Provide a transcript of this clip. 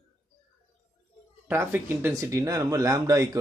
Traffic இன்டென்சிட்டினா நம்ம lambda equal.